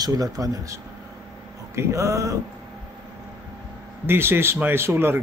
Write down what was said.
Solar panels. Okay, this is my solar.